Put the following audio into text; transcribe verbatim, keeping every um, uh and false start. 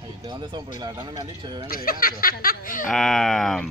¿De dónde son? Porque la verdad no me han dicho, yo vengo llegando. Ah.